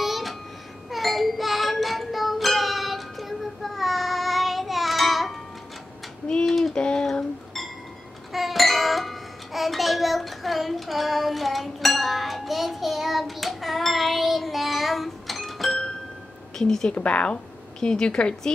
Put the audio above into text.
And then I know where to find them. Leave them. And they will come home and drag their tail behind them. Can you take a bow? Can you do curtsy?